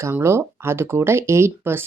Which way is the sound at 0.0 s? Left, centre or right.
Right.